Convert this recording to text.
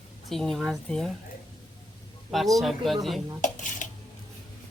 চিংড়ি মাছ দিয়ে পাট শাক ভাজি।